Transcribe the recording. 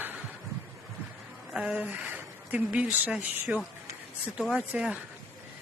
Тим більше, що ситуація.